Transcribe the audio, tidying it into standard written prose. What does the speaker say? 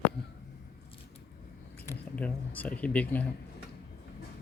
เดี๋ยวใส่ที่บิ๊กนะครับ